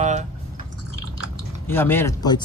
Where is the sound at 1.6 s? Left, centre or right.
Centre.